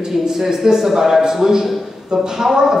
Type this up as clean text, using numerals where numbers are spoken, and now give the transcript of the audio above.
Says this about absolution. The power of